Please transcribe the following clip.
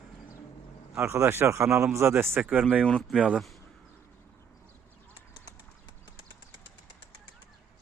Arkadaşlar kanalımıza destek vermeyi unutmayalım.